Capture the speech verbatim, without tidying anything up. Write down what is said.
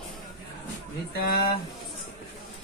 Rita.